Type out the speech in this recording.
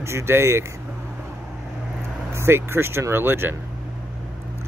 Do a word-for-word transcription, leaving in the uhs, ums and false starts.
Judaic fake Christian religion.